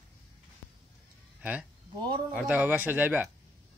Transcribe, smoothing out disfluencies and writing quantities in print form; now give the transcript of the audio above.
হ্যাঁ, আর তা বাসা যাইবা?